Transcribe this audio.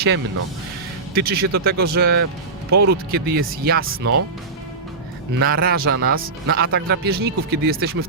Ciemno. Tyczy się to tego, że poród, kiedy jest jasno, naraża nas na atak drapieżników, kiedy jesteśmy w